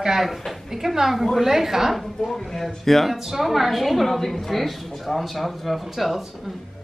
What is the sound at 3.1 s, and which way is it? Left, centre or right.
Speech, centre.